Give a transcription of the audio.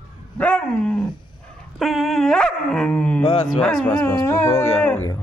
बस बस बस बस, हो गया हो गया।